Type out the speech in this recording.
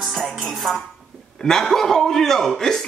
Not gonna hold you though. It's